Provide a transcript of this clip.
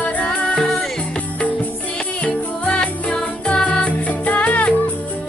Si kuat nyangga.